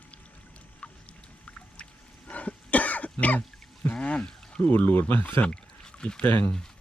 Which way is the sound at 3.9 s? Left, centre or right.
Left.